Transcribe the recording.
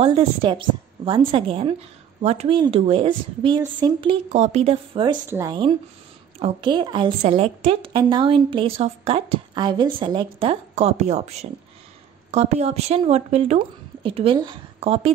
All the steps once again, what we'll do is we'll simply copy the first line. Okay, I'll select it, and now in place of cut, I will select the copy option. Copy option, what will do? It will copy.